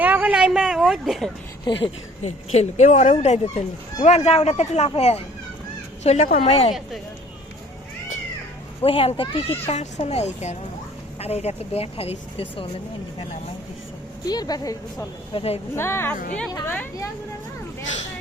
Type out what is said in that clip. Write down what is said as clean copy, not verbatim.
এখন আইমা ওই খেলো, এ ওরে উঠাই দিতে রুয়ান যা, ওটাতে একটু লাফায় আয়। শরীরটা কমায় আয়। ওই হ্যাঁ, তো টিকিট কাটছে না এই কারণে। আর এটা তো ব্যাটারিতে চলে না, এদিকে নামাই দিচ্ছে। কি এর ব্যাটারি চলে? ব্যাটারি। না, আপনি।